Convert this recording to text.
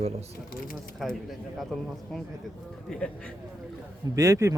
ভালো আছে। রুই মাছ খাই বেশি, কাতল মাছ কম খাইতে। ভিআইপি।